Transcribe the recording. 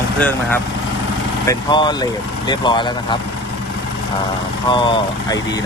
เครื่องนะครับ เป็นท่อเลสเรียบร้อยแล้วนะครับ ท่อ ID.